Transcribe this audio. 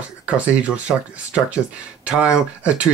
icosahedral structures, tile